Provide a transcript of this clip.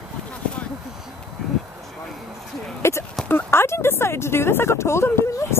I didn't decide to do this, I got told I'm doing this.